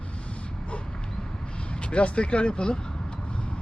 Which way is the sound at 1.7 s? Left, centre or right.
Left.